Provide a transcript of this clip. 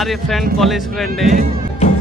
हमारे friend, college friend है।